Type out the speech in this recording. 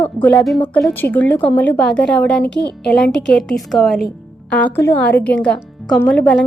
గులాబీ మొక్కలు చిగుళ్ళు కొమ్మలు బాగా రావడానికి ఎలాంటి కేర్ తీసుకోవాలి? ఆకులు ఆరోగ్యంగా, కొమ్మలు బలంగా.